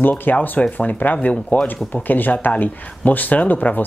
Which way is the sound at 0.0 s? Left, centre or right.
Left.